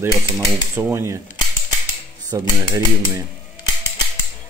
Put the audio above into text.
Продается на аукционе с 1 гривны.